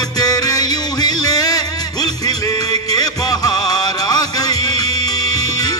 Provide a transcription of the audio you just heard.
तेरे यूं हिले गुल खिले के बहार आ गई।